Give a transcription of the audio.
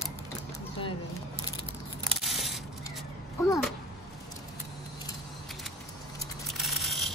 Rica ederim.